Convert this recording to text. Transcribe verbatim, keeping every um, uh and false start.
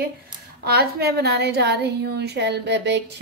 आज मैं बनाने जा रही हूँ शैल बेबेक।